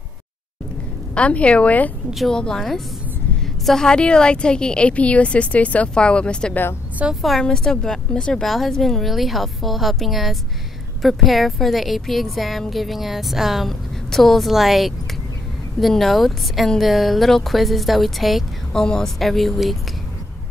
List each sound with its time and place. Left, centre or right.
1.1 s a woman's voice: centre
2.3 s a woman's voice: centre
7.2 s a woman's voice: centre
7.4 s a woman's voice: centre
18.7 s a woman's voice: centre